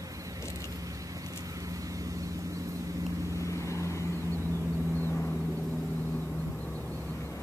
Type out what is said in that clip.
(no speech)